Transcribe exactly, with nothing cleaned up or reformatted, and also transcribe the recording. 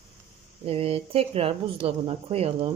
Evet, tekrar buzdolabına koyalım.